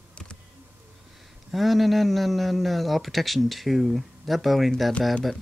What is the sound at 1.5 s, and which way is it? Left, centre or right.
Speech, centre.